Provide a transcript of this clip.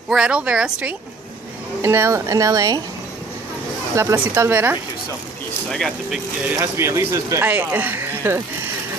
We're at Olvera Street in LA. La Placita Olvera. Make yourself a piece. I got the big. It has to be at least this big.